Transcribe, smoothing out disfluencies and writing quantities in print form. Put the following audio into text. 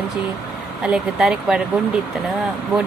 ಒಂಜಿ ಅಲೆಗ್ ತರೆಕ್ ಪಾಡ್ರೆ ಗುಂಡಿತ್ತನ ಬೋಡಿ.